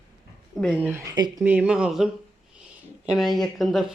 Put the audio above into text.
Benim ekmeğimi aldım. Hemen yakında.